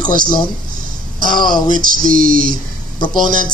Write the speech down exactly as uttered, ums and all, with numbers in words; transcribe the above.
Recourse loan, uh, which the proponents.